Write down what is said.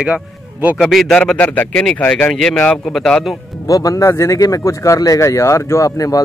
वो कभी दर बदर धक्के नहीं खाएगा, ये मैं आपको बता दूं। वो बंदा ज़िंदगी में कुछ कर लेगा यार, जो अपने।